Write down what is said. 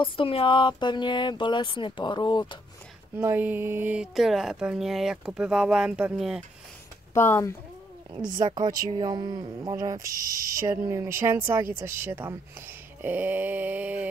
Prostu miała pewnie bolesny poród. No i tyle. Pewnie jak kupywałem, pewnie pan zakocił ją może w 7 miesiącach i coś się tam.